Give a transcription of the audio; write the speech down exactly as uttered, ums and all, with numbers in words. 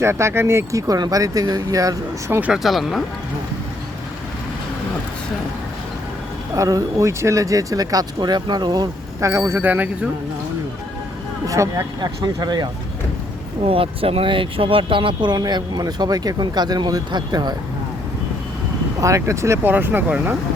টাকা নিয়ে কি করেন বাড়িতে? ইয়ার সংসার চালান না? আচ্ছা, আর ওই- ওই ছেলে, যে ছেলে কাজ করে আপনার, ও টাকা পয়সা দেয় না কিছু? না, উনি সব এক এক সংসারেই আছে। ও আচ্ছা, মানে সবার টানাপোড়েন এক- মানে সবাইকে এখন কাজের মধ্যে থাকতে হয়। আর একটা ছেলে পড়াশোনা করে না?